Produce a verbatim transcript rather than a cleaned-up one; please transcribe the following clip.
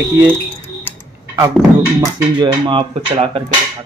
देखिए अब मशीन जो है मैं आपको चला करके दिखा।